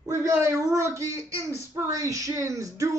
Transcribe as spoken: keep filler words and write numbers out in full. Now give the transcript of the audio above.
We've got a Rookie Inspirations dual.